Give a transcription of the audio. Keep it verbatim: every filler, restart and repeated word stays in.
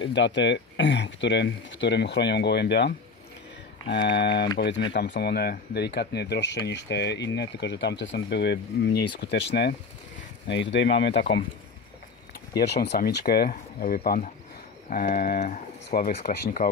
Datę, którym, w którym chronią gołębia. E, powiedzmy, tam są one delikatnie droższe niż te inne, tylko że tamte są były mniej skuteczne. No i tutaj mamy taką pierwszą samiczkę, jakby pan e, Sławek z Kraśnika.